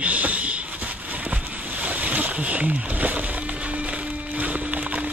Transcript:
What's this here?